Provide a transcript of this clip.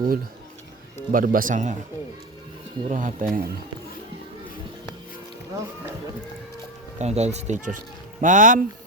Barbasa nga. Siguro hanap tayo ng ano. Tanong tayo sa teachers. Ma'am!